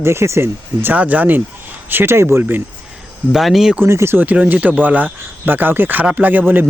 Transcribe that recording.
দেখেছেন, যা জানেন সেটাই বলবেন। বানিয়ে কোনো কিছু অতিরঞ্জিত বলা বা কাউকে খারাপ লাগে বলে।